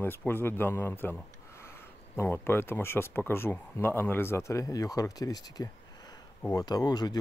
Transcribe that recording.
Использовать данную антенну. Вот, поэтому сейчас покажу на анализаторе ее характеристики. Вот, а вы уже